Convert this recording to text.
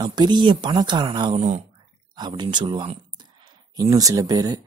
நான் பெரிய பணக்காரன் ஆகணும் அப்படின்னு சொல்லுவாங்க. இன்னும் சில பேர்